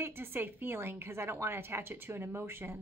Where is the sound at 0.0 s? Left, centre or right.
Right.